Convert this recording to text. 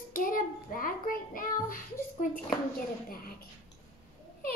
Get a bag right now. I'm just going to come get a bag.